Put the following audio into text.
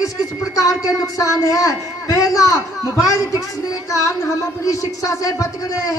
किस किस प्रकार के नुकसान है? पहला, मोबाइल एडिक्शन के कारण हम अपनी शिक्षा से भटक रहे।